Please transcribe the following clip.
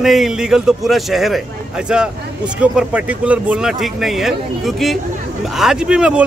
नहीं, इलीगल तो पूरा शहर है, ऐसा उसके ऊपर पर्टिकुलर बोलना ठीक नहीं है, क्योंकि आज भी मैं बोल।